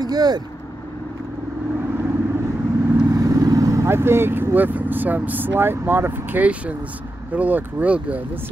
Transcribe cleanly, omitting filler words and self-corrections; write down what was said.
Good. I think with some slight modifications, it'll look real good. Let's see.